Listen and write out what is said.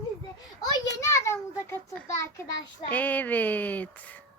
Bize. O yeni aramıza katıldı arkadaşlar. Evet.